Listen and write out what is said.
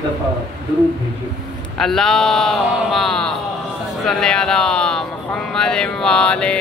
दफ़ा दुरूद भेजिए। अल्लाहुम्मा सल्ली अला मुहम्मद व आले।